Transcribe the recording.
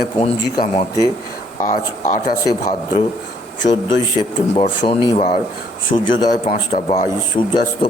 পঞ্জিকা মতে আজ 28শে ভাদ্র 14ই সেপ্টেম্বর শনিবার, সূর্যোদয় 5টা 22, সূর্যাস্ত।